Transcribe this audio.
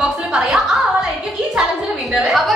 ബോക്സിൽ പറയാ. ആ ആളായിരിക്കും ഈ ചലഞ്ചിലെ വിന്നർ. അപ്പൊ.